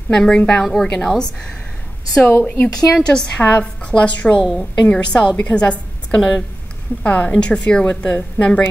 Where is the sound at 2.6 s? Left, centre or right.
Centre.